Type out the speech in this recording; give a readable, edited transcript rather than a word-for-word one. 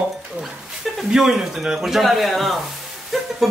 美容院の人にこれリアルやな。これ。